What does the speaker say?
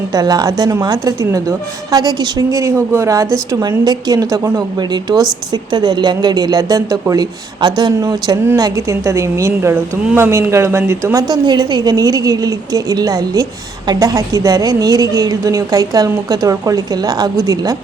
ಉಂಟಲ್ಲ, ಅದನ್ನು ಮಾತ್ರ ತಿನ್ನೋದು. ಹಾಗಾಗಿ ಶೃಂಗೇರಿ ಹೋಗುವವರು ಆದಷ್ಟು ಮಂಡಕ್ಕಿಯನ್ನು ತಗೊಂಡು ಹೋಗಬೇಡಿ. ಟೋಸ್ಟ್ ಸಿಗ್ತದೆ ಅಲ್ಲಿ ಅಂಗಡಿಯಲ್ಲಿ, ಅದನ್ನು ತಗೊಳ್ಳಿ. ಅದನ್ನು ಚೆನ್ನಾಗಿ ತಿಂತದೆ ಈ ಮೀನುಗಳು. ತುಂಬ ಮೀನುಗಳು ಬಂದಿತ್ತು. ಮತ್ತೊಂದು ಹೇಳಿದರೆ, ಈಗ ನೀರಿಗೆ ಇಳಿಲಿಕ್ಕೆ ಇಲ್ಲ, ಅಲ್ಲಿ ಅಡ್ಡ ಹಾಕಿದ್ದಾರೆ. ನೀರಿಗೆ ಇಳಿದು ನೀವು ಕೈಕಾಲು ಮುಖ ತೊಳ್ಕೊಳ್ಳಿಕ್ಕೆಲ್ಲ ಆಗುದಿಲ್ಲ.